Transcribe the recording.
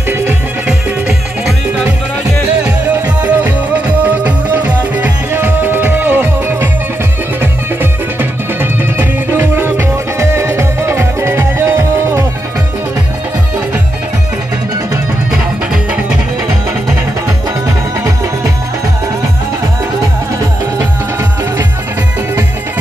પાણી ચાલુ કરાવજે.